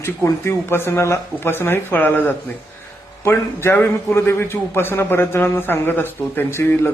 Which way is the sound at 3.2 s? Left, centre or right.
Left.